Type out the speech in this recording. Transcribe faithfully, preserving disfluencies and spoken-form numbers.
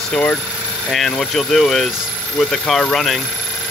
Stored. And what you'll do is, with the car running,